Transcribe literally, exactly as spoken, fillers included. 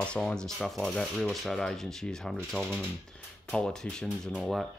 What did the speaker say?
Signs and stuff like that. Real estate agents use hundreds of them, and politicians and all that.